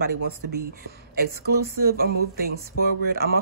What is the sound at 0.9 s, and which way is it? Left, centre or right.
Speech, right.